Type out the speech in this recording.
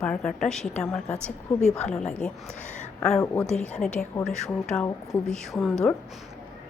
বার্গারটা, সেটা আমার কাছে খুবই ভালো লাগে। আর ওদের এখানে ডেকোরেশনটাও খুবই সুন্দর।